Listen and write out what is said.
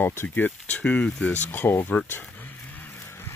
To get to this culvert.